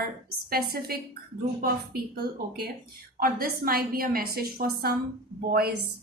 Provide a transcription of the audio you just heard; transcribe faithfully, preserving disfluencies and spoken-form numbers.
Specific group of people, okay, or this might be a message for some boys.